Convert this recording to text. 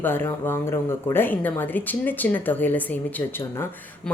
வாங்குறவங்க கூட இந்த மாதிரி சின்ன சின்ன தொகையில் சேமித்து வச்சோன்னா.